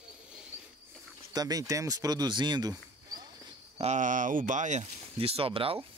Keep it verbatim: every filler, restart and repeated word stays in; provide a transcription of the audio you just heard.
Também temos produzindo a ubaia de Sobral.